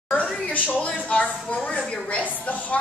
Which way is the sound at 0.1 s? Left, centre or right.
Left.